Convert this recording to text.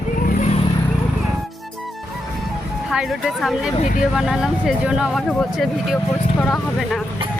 High রোডের সামনে video বানালাম, সেজন্য আমাকে বলছে ভিডিও পোস্ট করা হবে না।